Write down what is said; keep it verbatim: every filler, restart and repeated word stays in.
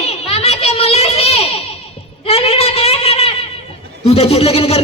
मामाच्या मुलाशी. जा तिकडं, काय करा? तू त्याचीच लगीन कर.